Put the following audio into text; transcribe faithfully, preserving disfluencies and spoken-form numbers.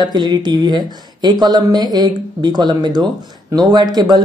आपकी L E D T V है। ए column में एक, बी कॉलम में दो, नो वैट के बल्ब।